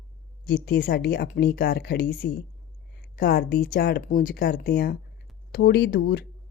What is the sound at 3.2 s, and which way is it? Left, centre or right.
A woman's voice, left.